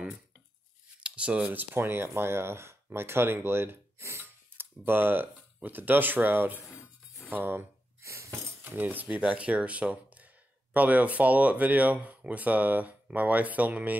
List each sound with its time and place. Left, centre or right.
1.0 s speech: centre
1.5 s speech: right
4.2 s speech: right
8.0 s a sound: right
8.6 s speech: right